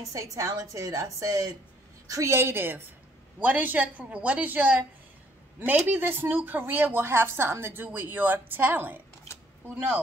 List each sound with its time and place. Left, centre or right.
0.1 s a woman's voice: right
2.3 s a woman's voice: right
3.3 s a woman's voice: right
5.9 s a woman's voice: right